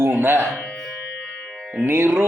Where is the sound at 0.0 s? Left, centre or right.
Right.